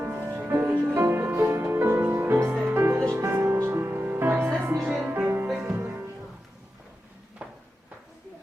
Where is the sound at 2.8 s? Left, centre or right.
Right.